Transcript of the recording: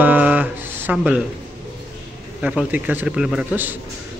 Sambal level 3 1500.